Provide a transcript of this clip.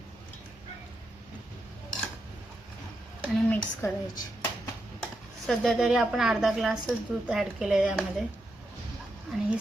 आणि मिक्स करायची. सध्या तरी आपण अर्धा ग्लासच दूध ॲड केलं आहे यामध्ये आणि ही.